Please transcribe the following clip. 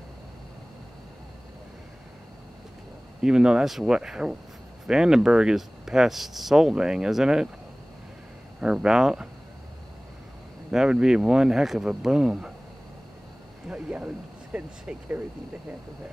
Even though that's what Vandenberg is past Solvang, isn't it? Or about. That would be one heck of a boom. Oh, yeah, it'd shake everything to heck of it.